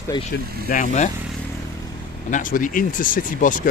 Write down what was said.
Station down there, and that's where the intercity bus